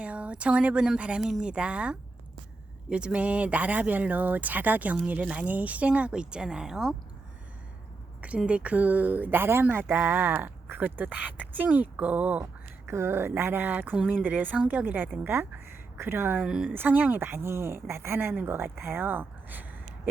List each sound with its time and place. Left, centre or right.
0.0 s speech: right
8.4 s speech: right
12.9 s speech: right
14.1 s speech: right
15.2 s speech: right
16.7 s speech: right
17.2 s speech: right